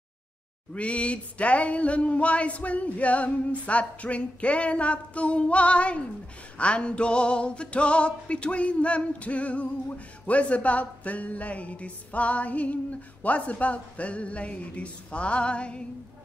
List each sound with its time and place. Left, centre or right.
0.7 s music: left